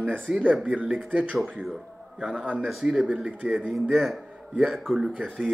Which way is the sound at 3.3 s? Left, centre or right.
Right.